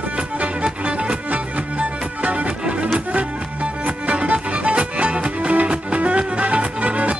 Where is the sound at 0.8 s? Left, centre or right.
Right.